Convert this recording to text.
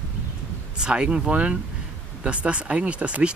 Zeigen wollen, dass das eigentlich das Wichtigste